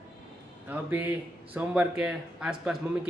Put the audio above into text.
तो अभी सोमवार के आसपास मम्मी की।